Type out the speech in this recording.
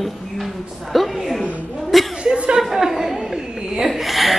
Huge size. Ooh.